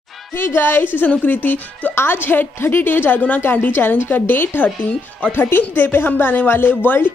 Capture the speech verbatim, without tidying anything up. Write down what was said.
Hey guys, it's Anukriti. तो आज है thirty days dalgona candy challenge का डे थर्टीन और थर्टीन डे पे हम बनाने वाले वर्ल्ड।